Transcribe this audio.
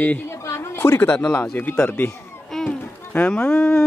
Khuri kutat na lang je bitar di. Ama.